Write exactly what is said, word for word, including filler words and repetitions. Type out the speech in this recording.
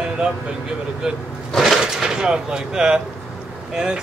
It up and give it a good shove like that, and it's